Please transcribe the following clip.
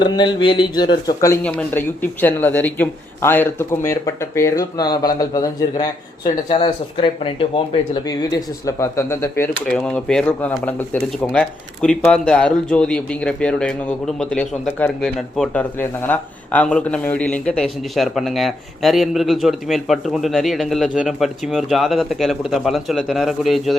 திருநெல்வேலி ஜோதிடர் சொக்கலிங்கம் என்ற YouTube channel அது வரைக்கும் 1000க்கும் மேற்பட்ட பேர்கள் பலங்கள் பதிஞ்சிருக்கிறேன். ஸோ இந்த சேனலை சப்ஸ்கிரைப் பண்ணிவிட்டு ஹோம் பேஜில் போய் வீடியோஸில் பார்த்து அந்தந்த பேருக்குடையவங்க உங்கள் பேர்களுக்குண்டான பலங்கள் தெரிஞ்சுக்கோங்க. குறிப்பாக இந்த அருள் ஜோதி அப்படிங்கிற பேருடையவங்க உங்கள் குடும்பத்திலே சொந்தக்காரங்களே நட்பு வட்டாரத்திலே இருந்தாங்கன்னா அவங்களுக்கு நம்ம வீடியோ லிங்கை தயவு செஞ்சு ஷேர் பண்ணுங்கள். நிறைய நண்பர்கள் ஜோதிடத்து மேல் பற்றுக்கொண்டு நிறைய இடங்களில் ஜோதிடம் படிச்சுமே ஒரு ஜாதகத்தை கையில் கொடுத்தா பலன் சொல்ல திணறக்கூடிய ஜோதிட.